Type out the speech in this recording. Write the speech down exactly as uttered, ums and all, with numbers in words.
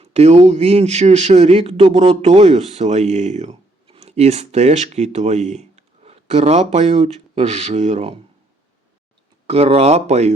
Ти увінчуєш рік добротою своєю, і стежки твої крапають жиром. Крапають.